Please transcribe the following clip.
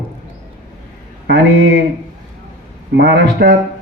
आणि महाराष्ट्रात.